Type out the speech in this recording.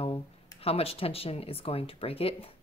How much tension is going to break it.